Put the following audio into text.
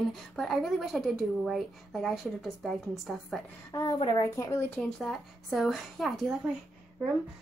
But I really wish I did do white. Like, I should have just begged and stuff, but whatever, I can't really change that. So yeah, do you like my room?